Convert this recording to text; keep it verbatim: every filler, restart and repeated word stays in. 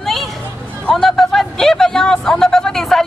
On a besoin de bienveillance, on a besoin des alliés.